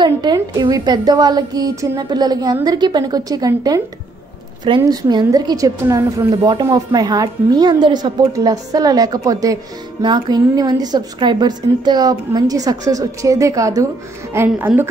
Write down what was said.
Content. ఇవి పెద్దవాళ్ళకి, చిన్నపిల్లలకి అందరికీ పనికొచ్చే కంటెంట్. ఫ్రెండ్స్, మీ అందరికీ చెప్తున్నాను from the bottom of my heart, మీ అందరి సపోర్ట్ అస్సలు లేకపోతే నాకు ఇన్ని మంది సబ్స్క్రైబర్స్, ఇంత మంచి సక్సెస్ వచ్చేదే కాదు. అండ్ అందుకు.